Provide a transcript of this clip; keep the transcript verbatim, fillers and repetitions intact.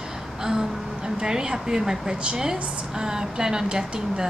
Um, I'm very happy with my purchase. I plan on getting the